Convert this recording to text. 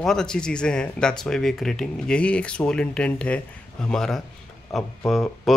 बहुत अच्छी चीज़ें हैं, that's why we are creating. यही एक सोल इंटेंट है हमारा। अब।